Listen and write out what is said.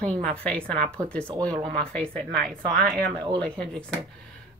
Clean my face and I put this oil on my face at night. So I am an Ole Henriksen.